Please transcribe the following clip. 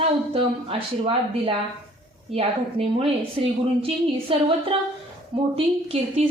उत्तम आशीर्वाद दिला. या घटनेमुळे श्रीगुरूंचीही सर्वत्र मोठी कीर्ती.